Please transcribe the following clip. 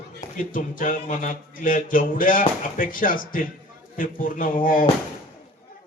की तुमच्या मनातल्या जेवढ्या अपेक्षा असतील ते पूर्ण व्हावं.